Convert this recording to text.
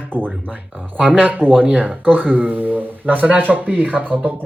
กลัวหรือไม่ความน่ากลัวเนี่ยก็คือ Lazada Shopee ครับเขาต้องกลัว